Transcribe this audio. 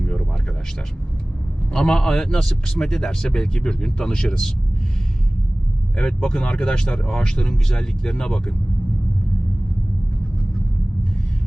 Bilmiyorum arkadaşlar. Ama nasip kısmet ederse belki bir gün tanışırız. Evet, bakın arkadaşlar, ağaçların güzelliklerine bakın.